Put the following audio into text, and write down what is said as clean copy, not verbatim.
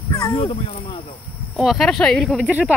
Медом ее намазал. О, хорошо, Юлька, держи.